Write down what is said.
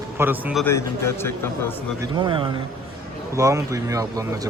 Parasında değilim, gerçekten parasında değilim ama yani kulağım duymuyor ablanın acaba.